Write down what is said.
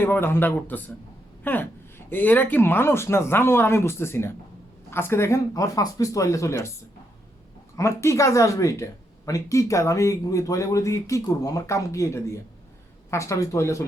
এভাবে ধান্দা করতেছে। হ্যাঁ, এরা কি মানুষ না জানোয়ার আমি বুঝতেছি না। আজকে দেখেন আমার ফার্স্ট পিস তোয়ালে চলে আসছে। আমার কি কাজে আসবে এটা? মানে কি কাজ? আমি এই তোয়ালেগুলো দিয়ে কি করবো? আমার কাম কি এটা দিয়ে? পাঁচটা পিস তোয়ালে চলে।